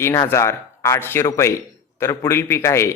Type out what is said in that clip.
3800 रुपये. तर पुढील पीक आहे.